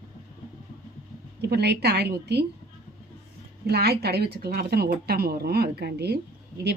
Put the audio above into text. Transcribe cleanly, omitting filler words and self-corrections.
இப்போ லைட்டாக ஆயில் ஊற்றி இதில் ஆயில் தடவி வச்சுக்கலாம். அப்போ தான் ஒட்டாமல் வரும். அதுக்காண்டி.